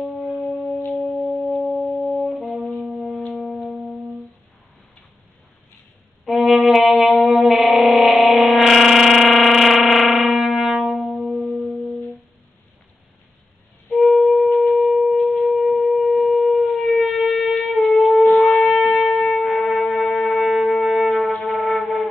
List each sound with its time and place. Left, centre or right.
1.2 s music: centre
2.2 s brass instrument: centre
3.3 s music: centre
6.2 s music: centre
13.8 s wind instrument: centre
18.3 s shofar: centre
21.5 s music: centre